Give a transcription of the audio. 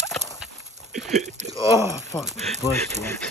Oh, fuck. Bush, yeah.